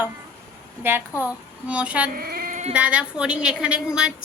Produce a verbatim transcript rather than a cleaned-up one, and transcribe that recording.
দেখো মশার দাদা ফড়িং এখানে ঘুমাচ্ছে।